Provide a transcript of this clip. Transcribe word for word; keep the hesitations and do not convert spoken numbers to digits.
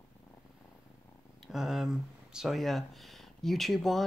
Um, so yeah, YouTube wise.